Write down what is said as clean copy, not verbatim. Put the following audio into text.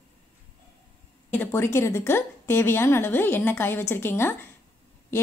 இதை பொரிக்கிறதுக்கு தேவையான அளவு எண்ணெய் காய வச்சுருக்கீங்க.